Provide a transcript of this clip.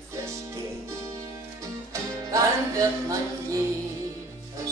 Verstehen? Wann wird man je